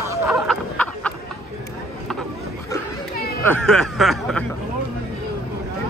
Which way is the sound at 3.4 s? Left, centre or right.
Centre.